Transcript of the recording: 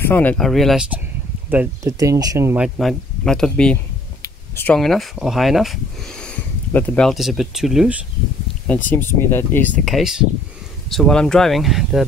Found it, I realized that the tension might not be strong enough or high enough, but the belt is a bit too loose, and it seems to me that is the case. So while I'm driving, the